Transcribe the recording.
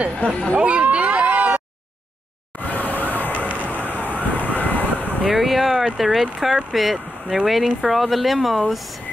Oh, you did? Here we are at the red carpet. They're waiting for all the limos.